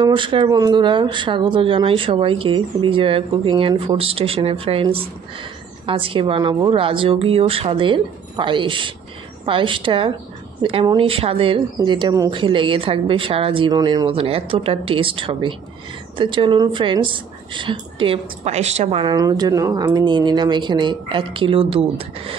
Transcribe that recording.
নমস্কার বন্ধুরা, স্বাগত জানাই সবাইকে বিজয়া cooking and food স্টেশনে। ফ্রেন্ডস, আজকে বানাবো রাজকীয় স্বাদের পায়েস। পায়েসটা এমনই স্বাদের যেটা মুখে লেগে থাকবে সারা জীবনের মতন, এতটা টেস্ট হবে। তো চলুন ফ্রেন্ডস, পায়েসটা বানানোর জন্য আমি নিয়ে নিলাম এখানে 1 কিলো দুধ।